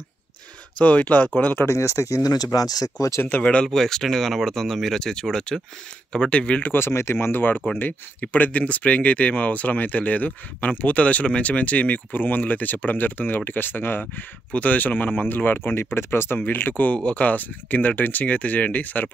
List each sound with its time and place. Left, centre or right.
0.7 s speech: left
1.7 s speech: left
3.2 s speech: left
3.6 s speech: centre
6.7 s speech: left
16.3 s speech: left
16.9 s speech: left